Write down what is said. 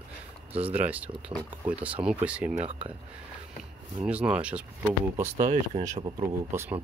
За здрасте, вот оно какое-то само по себе мягкое. Ну, не знаю, сейчас попробую поставить, конечно, попробую посмотреть.